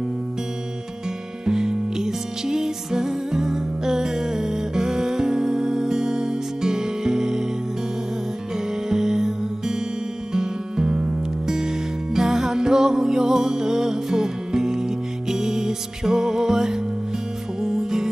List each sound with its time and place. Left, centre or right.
1.4 s music: centre
8.8 s music: centre
11.5 s music: centre